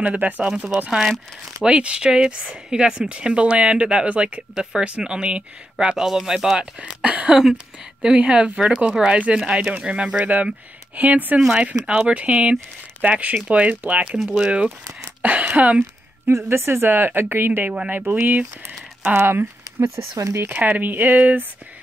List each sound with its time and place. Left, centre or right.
0.0 s speech: right
0.8 s speech: centre
1.6 s speech: right
7.3 s speech: centre
10.2 s speech: right
11.3 s speech: centre; by 14.1 s right
14.1 s speech: centre
14.4 s speech: right
16.3 s speech: right
16.9 s speech: right
17.6 s speech: right
19.0 s speech: right
19.8 s speech: right
20.4 s speech: right